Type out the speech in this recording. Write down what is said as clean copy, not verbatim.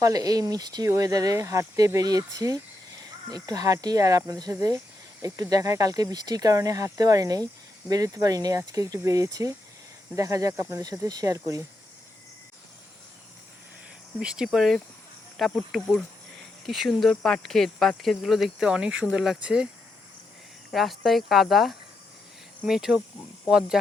সকালে এই মিষ্টি ওয়েদারে হাঁটতে বেরিয়েছি, একটু হাঁটি আর আপনাদের সাথে একটু দেখায়। কালকে বৃষ্টির কারণে হাঁটতে পারিনি, বেরোতে পারিনি, আজকে একটু বেরিয়েছি, দেখা যাক আপনাদের সাথে শেয়ার করি। বৃষ্টি পরে টাপুর টুপুর, কি সুন্দর পাটক্ষেত, পাটক্ষেতগুলো দেখতে অনেক সুন্দর লাগছে। রাস্তায় কাদা, মেঠো পথ।